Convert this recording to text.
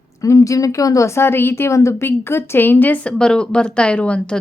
ನಿಮ್ಮ ಜೀವನಕ್ಕೆ ಒಂದು ಹೊಸ ರೀತಿಯ ಒಂದು ಬಿಗ್ ಚೇಂಜಸ್ ಬರ್ತಾ ಇರುವಂಥದ್ದು.